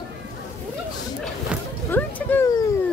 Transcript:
울트그.